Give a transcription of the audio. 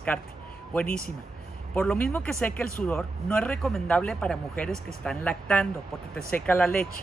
Buenísima. Por lo mismo que seca el sudor, no es recomendable para mujeres que están lactando porque te seca la leche.